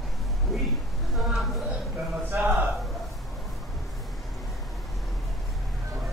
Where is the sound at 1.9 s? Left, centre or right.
Right.